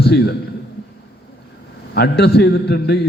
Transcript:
Address ചെയ്തിട്ടുണ്ട്.